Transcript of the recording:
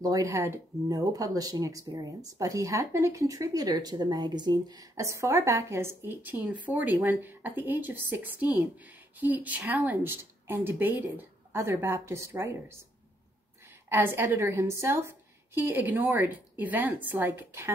Lloyd had no publishing experience, but he had been a contributor to the magazine as far back as 1840, when, at the age of 16, he challenged and debated other Baptist writers. As editor himself, he ignored events like